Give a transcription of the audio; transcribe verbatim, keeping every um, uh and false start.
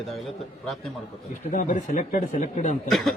ಇದಾಗಲಿ ಅಂತ ಪ್ರಾರ್ಥನೆ ಮಾಡ್ಕೋತಾರೆ. ಇಷ್ಟು ದಿನ ಬರೀ ಸೆಲೆಕ್ಟೆಡ್ ಸೆಲೆಕ್ಟೆಡ್ ಅಂತ.